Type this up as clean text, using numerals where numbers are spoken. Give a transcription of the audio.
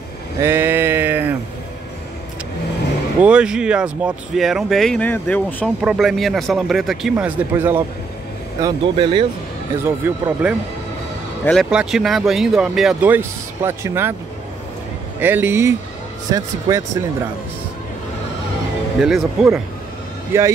Hoje as motos vieram bem, né? Deu só um probleminha nessa lambreta aqui, mas depois ela andou, beleza. Resolvi o problema. Ela é platinado ainda, ó, 62 platinado, LI 150 cilindradas. Beleza pura? E aí